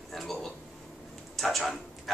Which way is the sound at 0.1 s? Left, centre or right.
Centre.